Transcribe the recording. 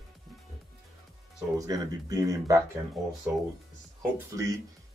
So it's going to be beaming back, and also hopefully